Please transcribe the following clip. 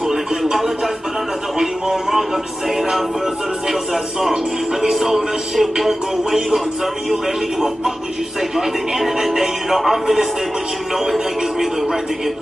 Apologize, but I'm not the only one wrong. I'm just saying how I feel, so this ain't no sad song. Let me so mess shit won't go away. You gon' tell me you let me give a fuck what you say. At the end of the day, you know I'm finna stay, but you know it that gives me the right to get.